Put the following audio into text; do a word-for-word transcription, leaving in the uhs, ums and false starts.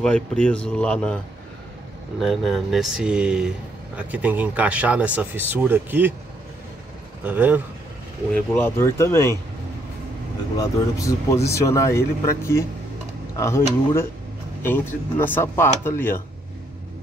Vai preso lá na, né, né, nesse... Aqui tem que encaixar nessa fissura aqui. Tá vendo? O regulador também. O regulador eu preciso posicionar ele para que a ranhura entre nessa pata ali, ó.